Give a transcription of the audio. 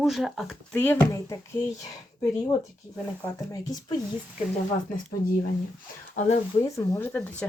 Дуже активний такий період, який виникатиме, якісь поїздки для вас несподівані, але ви зможете досягти.